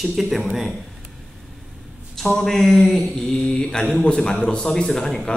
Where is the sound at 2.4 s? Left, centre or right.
Centre.